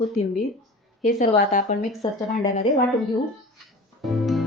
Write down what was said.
कोथिंबीर. हे सर्व आता आपण मिक्सरच्या भांड्यामध्ये वाटून घेऊ.